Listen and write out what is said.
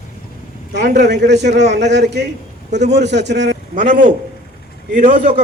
తాండ్ర వెంకటేశ్వరరావు అన్నగారికి, కుదుమూరు సత్యనారాయణ. మనము ఈరోజు ఒక